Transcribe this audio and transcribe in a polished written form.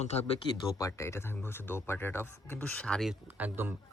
থাকবে কি দোপাট্টা, এটা থাকবে হচ্ছে দোপাট্টাটা কিন্তু শাড়ি একদম।